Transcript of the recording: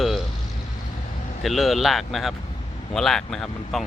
เทรลเลอร์ลากนะครับ หัวลากนะครับ มันต้อง